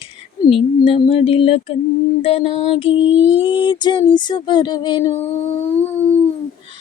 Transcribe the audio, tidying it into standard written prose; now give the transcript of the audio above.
ನಿನ್ನ ಮಡಿಲ ಕಂದನಾಗಿ ಜನಿಸು ಬರುವೆನು.